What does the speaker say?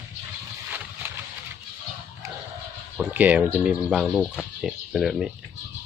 ผลแก่มันจะมีเป็นบางลูกครับนี่เป็นแบบนี้